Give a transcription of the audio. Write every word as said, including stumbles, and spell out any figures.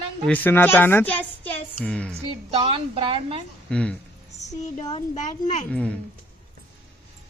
Vishwanath Anand. Chess chess. Hmm. Shri Don Bradman. Hmm. Shri Don Bradman. Hmm.